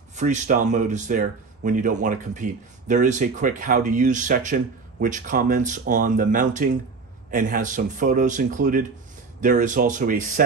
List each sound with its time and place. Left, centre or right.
0.1 s speech: right